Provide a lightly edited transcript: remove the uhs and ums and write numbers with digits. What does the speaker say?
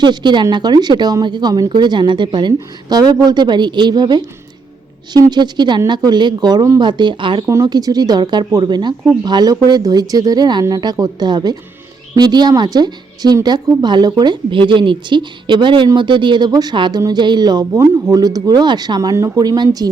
ছেঁচকি রান্না করেন সেটাও আমাকে কমেন্ট করে জানাতে পারেন। তবে বলতে পারি, এইভাবে শিম ছেঁচকি রান্না করলে গরম ভাতে আর কোনো কিছুরই দরকার পড়বে না। খুব ভালো করে ধৈর্য ধরে রান্নাটা করতে হবে। মিডিয়াম আঁচে শিমটা খুব ভালো করে ভেজে নিচ্ছি। এবার এর মধ্যে দিয়ে দেবো স্বাদ অনুযায়ী লবণ, হলুদ গুঁড়ো আর সামান্য পরিমাণ চিনি।